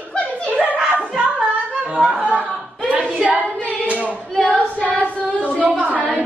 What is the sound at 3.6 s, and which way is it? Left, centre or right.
Hands, left.